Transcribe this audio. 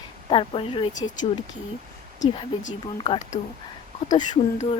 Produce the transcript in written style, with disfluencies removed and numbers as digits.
তারপরে রয়েছে চরকি, কীভাবে জীবন কাটতো, কত সুন্দর।